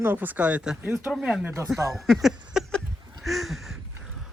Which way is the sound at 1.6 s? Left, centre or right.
Right.